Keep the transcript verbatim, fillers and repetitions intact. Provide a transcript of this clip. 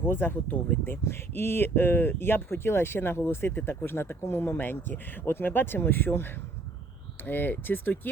Заготовити. І е, я б хотіла ще наголосити також на такому моменті. От ми бачимо, що е, чистотіл.